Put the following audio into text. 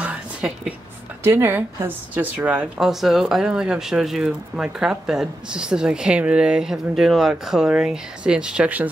of days. Dinner has just arrived. Also, I don't think I've showed you my crap bed. It's just as I came today. I've been doing a lot of coloring. The instructions.